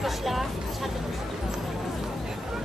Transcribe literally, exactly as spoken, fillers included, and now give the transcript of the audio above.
Geschlafen. Ich hatte nicht.